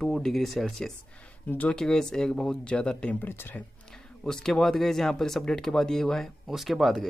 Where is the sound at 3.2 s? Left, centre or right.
Left.